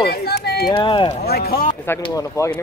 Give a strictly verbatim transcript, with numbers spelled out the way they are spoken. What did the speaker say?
Yeah. It's not gonna go on the vlog anymore.